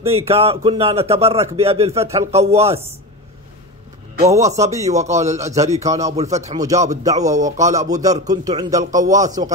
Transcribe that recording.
كنا نتبرك بأبي الفتح القواس وهو صبي. وقال الأزهري: كان أبو الفتح مجاب الدعوة. وقال أبو ذر: كنت عند القواس وقد